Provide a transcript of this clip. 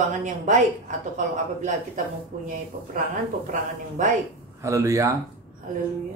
Yang baik, atau kalau apabila kita mempunyai peperangan, peperangan yang baik. Hallelujah. Haleluya.